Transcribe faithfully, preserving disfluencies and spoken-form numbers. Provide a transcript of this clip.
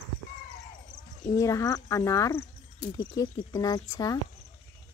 ये रहा अनार, देखिए कितना अच्छा।